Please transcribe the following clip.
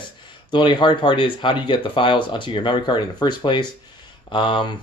The only hard part is, how do you get the files onto your memory card in the first place?